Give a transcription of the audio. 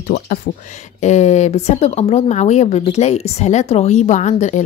توقفه. بتسبب أمراض معويه، بتلاقي اسهالات رهيبة عند.